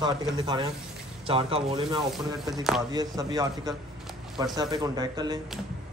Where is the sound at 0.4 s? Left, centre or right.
Centre.